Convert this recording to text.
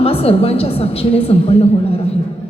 आम्हा सर्वांच्या साक्षीने संपन्न होणार आहे.